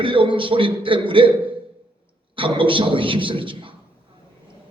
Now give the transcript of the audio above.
들려오는 소리 때문에 강 목사도 휩쓸지 마.